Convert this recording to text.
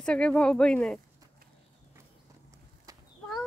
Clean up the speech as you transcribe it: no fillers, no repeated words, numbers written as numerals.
सगळे भाऊ बहीण आहे.